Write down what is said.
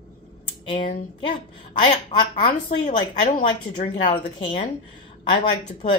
And yeah, I honestly, like, I don't like to drink it out of the can. I like to put